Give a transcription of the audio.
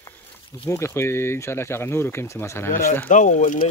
اوبو کې خو ان شاء الله چې هغه نورو کې هم څه مسله نشته. دا ول.